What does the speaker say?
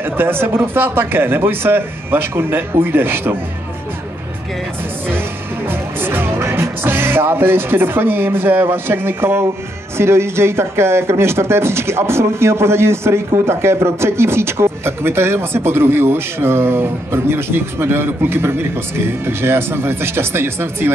Té se budu ptát také, neboj se, Vašku, neujdeš tomu. Já tedy ještě doplním, že Vašek s Nikolou si dojíždějí také, kromě čtvrté příčky absolutního pořadí historiků, také pro třetí příčku. Tak my tady vlastně po druhý už, první ročník jsme dojeli do půlky první rychlosti, takže já jsem velice šťastný, že jsem v cíli.